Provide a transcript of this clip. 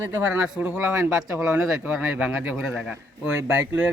যেতে পারে না, ছোটো খোলা হয়, বাচ্চা খোলা হয়, যাইতে পারে না, এই ভাঙা দিয়ে ঘুরে জায়গা ওই বাইক লয়ে।